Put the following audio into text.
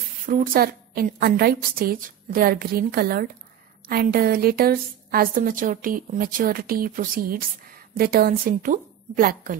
Fruits are in unripe stage, they are green colored, and later as the maturity proceeds, they turns into black color.